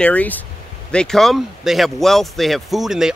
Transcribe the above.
They come, they have wealth, they have food, and they